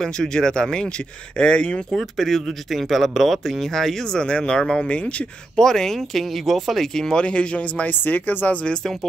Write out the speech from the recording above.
Plantio diretamente, em um curto período de tempo ela brota e enraiza, né, normalmente. Porém, igual eu falei, quem mora em regiões mais secas, às vezes tem um pouco